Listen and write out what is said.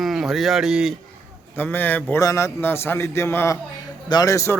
હરિયાળી. તમે ભોળાનાથના સાનિધ્યમાં દાળેશ્વર.